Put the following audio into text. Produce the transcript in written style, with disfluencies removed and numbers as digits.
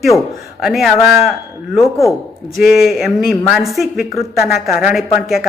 અને આવા લોકો જે એમની માનસિક વિકૃતતાના કારણે પણ ક્યાંક.